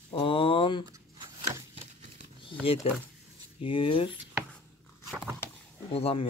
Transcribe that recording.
17 100 bulamıyorum.